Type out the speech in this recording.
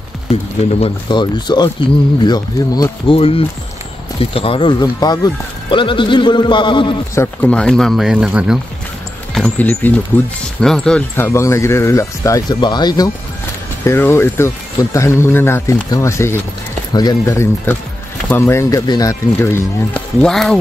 Na naman tayo sa ating biyahe, mga tol. Tita Carol, walang pagod. Walang tigil, walang pagod. Sarap kumain mamaya ng ano, ng Filipino foods. No, tol? Habang nagre-relax tayo sa bahay, no? Pero ito, puntahan muna natin to kasi maganda rin to. Mamayang gabi natin gawin yan. Wow!